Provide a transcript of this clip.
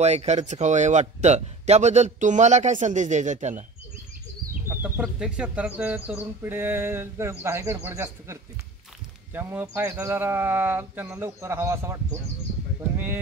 आहे, खर्च खावं आहे वाटतं, त्याबद्दल तुम्हाला काय संदेश द्यायचा आहे त्यांना? आता प्रत्येक क्षेत्रात तरुण पिढी घाई गडबड जास्त करते, त्यामुळं फायदा जरा त्यांना लवकर हवा असा वाटतो. पण मी.